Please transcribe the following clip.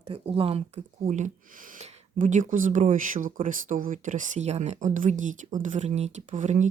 Уламки, кулі, будь-яку зброю, що використовують росіяни, одведіть, одверніть і поверніть.